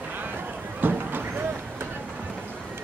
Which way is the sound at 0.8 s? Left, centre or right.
Right.